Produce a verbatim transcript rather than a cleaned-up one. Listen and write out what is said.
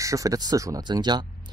施肥的次数呢增加。